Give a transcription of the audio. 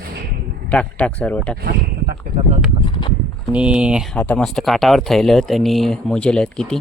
टाक टाक, सर्व टाक. आणि आता मस्त काटावर थैलत आणि मोजेलत किती.